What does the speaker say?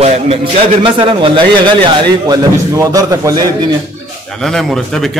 مش قادر مثلا، ولا هي غالية عليك، ولا مش بمقدرتك، ولا إيه الدنيا؟ يعني أنا مرتبي.